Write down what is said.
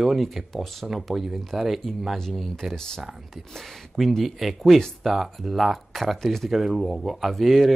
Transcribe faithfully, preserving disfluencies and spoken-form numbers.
Che possano poi diventare immagini interessanti. Quindi è questa la caratteristica del luogo, avere